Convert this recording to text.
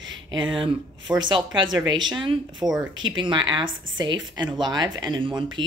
And for self-preservation, for keeping my ass safe and alive and in one piece.